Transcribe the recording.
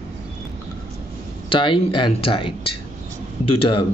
Time and Tide দুইটা।